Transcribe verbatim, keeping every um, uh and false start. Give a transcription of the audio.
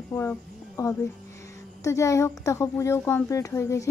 হবে। তো যাই হোক, তখন পুজোও কমপ্লিট হয়ে গেছে।